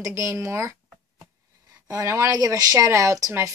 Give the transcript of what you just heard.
To gain more. And I want to give a shout out to my